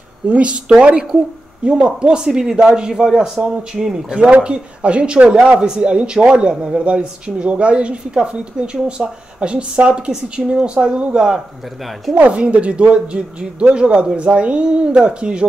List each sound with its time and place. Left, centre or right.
0.3 s a woman's voice: right
12.2 s a woman's voice: right